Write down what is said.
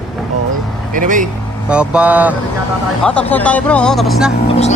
Oo. Anyway, Baba. Ah, tapos na tayo bro. Oh, tapos na. Tapos na.